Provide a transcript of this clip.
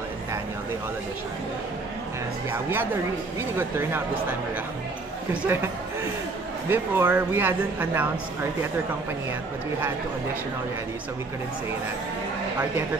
And Daniel, they all auditioned. And yeah, we had a really, really good turnout this time around. Kasi before, we hadn't announced our theater company yet, but we had to audition already, so we couldn't say that our theater